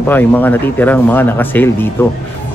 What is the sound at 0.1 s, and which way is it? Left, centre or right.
Speech, centre.